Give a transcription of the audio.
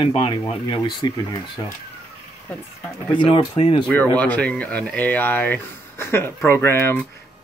And Bonnie want, you know, we sleep in here, so. That's smart. But you know, our plan is We are watching an AI program.